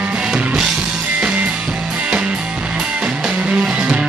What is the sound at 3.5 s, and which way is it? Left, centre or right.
Music, right.